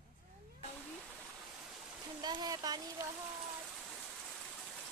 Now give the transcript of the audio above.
ठंडा है पानी बहुत।